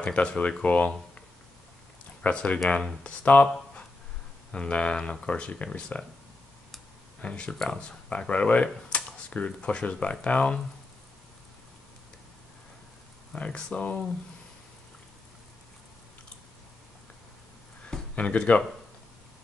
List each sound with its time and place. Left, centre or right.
0.0 s speech: centre
2.2 s speech: left
4.5 s speech: centre
7.2 s speech: centre
13.3 s speech: centre
18.1 s speech: left